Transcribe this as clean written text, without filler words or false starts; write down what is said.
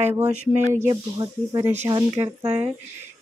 Wash में ये बहुत ही परेशान करता है।